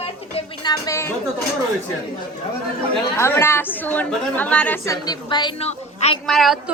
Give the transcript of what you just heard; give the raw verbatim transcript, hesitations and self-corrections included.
બીનાબેન. હમણાં સૂન અમારા સંદીપભાઈ નો આ એક મારા અતુલ.